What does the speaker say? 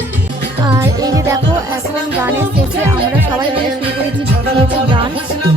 আর এই যে দেখো, এখন গানের শেষে আমরা সবাই মিলে শুরু করেছি দিয়েছি গান।